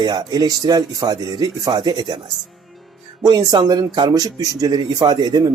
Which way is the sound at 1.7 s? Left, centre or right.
Right.